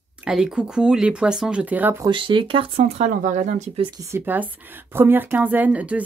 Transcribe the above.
Allez, coucou les poissons, je t'ai rapproché. Carte centrale, on va regarder un petit peu ce qui s'y passe. Première quinzaine, deuxième.